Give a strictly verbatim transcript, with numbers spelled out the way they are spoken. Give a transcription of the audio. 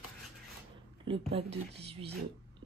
Le pack de dix-huit œufs.